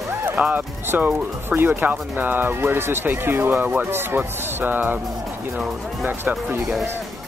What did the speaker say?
So for you at Calvin, where does this take you? What's next up for you guys?